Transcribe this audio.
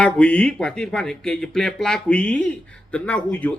ကွံာ် ပှၤသ့ၣ်တဖၣ်န့ၣ် ကဲယပျဲပျၢ်ကွံာ် တနၢ်ဟူယိၤ